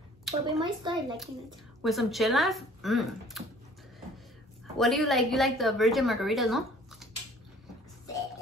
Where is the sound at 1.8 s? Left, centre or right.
Centre.